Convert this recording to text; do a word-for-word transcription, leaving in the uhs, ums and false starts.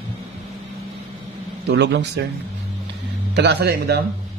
Tulog lang, sir. Taga-asa mo, madam?